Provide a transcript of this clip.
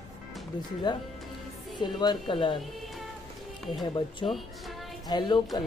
This is a silver colour. ये है बच्चों येलो कलर।